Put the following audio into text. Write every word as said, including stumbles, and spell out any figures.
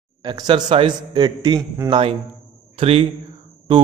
Exercise eighty nine three.